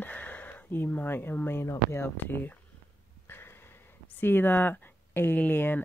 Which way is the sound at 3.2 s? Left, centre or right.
Left.